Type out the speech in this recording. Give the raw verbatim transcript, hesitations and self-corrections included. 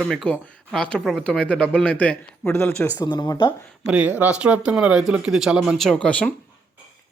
మీకు రాష్ట్ర ప్రభుత్వం అయితే డబ్బులను అయితే విడుదల చేస్తుందన్నమాట. మరి రాష్ట్ర వ్యాప్తంగా ఉన్న రైతులకు ఇది చాలా మంచి అవకాశం.